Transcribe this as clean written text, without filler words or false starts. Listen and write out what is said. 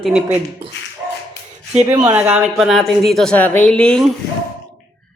Tinipid. Isipin mo, nagamit pa natin dito sa railing.